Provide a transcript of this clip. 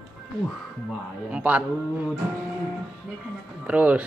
Lumayan. 4. Terus.